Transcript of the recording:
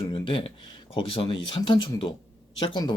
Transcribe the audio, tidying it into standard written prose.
종류인데 거기서는 이 산탄총도 shotgun도.